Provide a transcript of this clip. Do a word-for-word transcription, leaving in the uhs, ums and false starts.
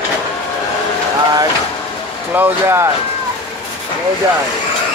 All right. Close your eyes. Close your eyes.